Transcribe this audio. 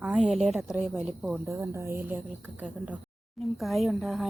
ആ ഇലയുടെ അത്രയും വലിപ്പമുണ്ട് കണ്ടോ ഇലകൾക്കൊക്കെ കണ്ടോ. ഇനിയും കായ ഉണ്ടാകാൻ.